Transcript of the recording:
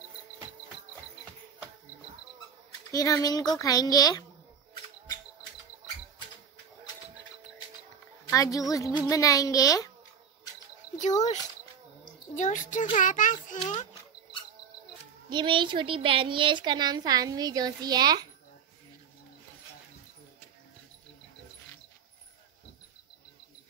फिर हम इनको खाएंगे और जूस भी बनाएंगे। जूस तो हमारे पास है। ये मेरी छोटी बहन है, इसका नाम सानवी जोशी है।